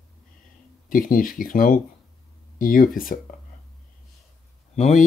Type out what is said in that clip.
Технических наук Юфисов. Ну и